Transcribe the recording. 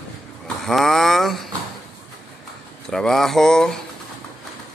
Ajá. Trabajo.